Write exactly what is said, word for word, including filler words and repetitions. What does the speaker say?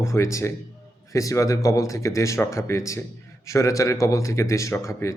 হয়েছে, ফেসিবাদের কবল থেকে দেশ রক্ষা পেয়েছে, স্বৈরাচারের কবল থেকে দেশ রক্ষা পেয়েছে।